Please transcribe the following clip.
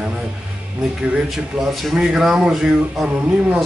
Ne, neki večji placi. Mi igramo že anonimno.